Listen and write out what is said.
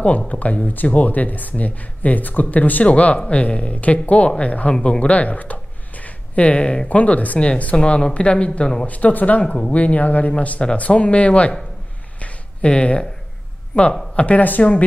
ゴンとかいう地方でですね、作ってる白が、結構、半分ぐらいあると。今度ですね、そのピラミッドの一つランク上に上がりましたら、村名ワイン、アペラシオン。